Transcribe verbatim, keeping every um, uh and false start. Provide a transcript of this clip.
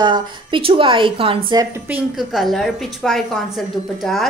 Pichwai concept, pink color Pichwai concept dupatta.